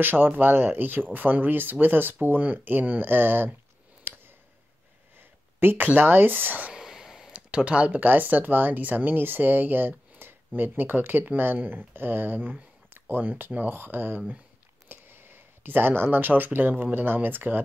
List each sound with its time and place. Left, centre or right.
0.0 s speech: right
4.1 s a sound: right
5.8 s speech: right
6.7 s a sound: centre
7.3 s speech: right
13.1 s speech: right